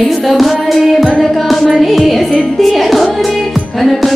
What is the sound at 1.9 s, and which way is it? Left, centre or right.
Music, centre.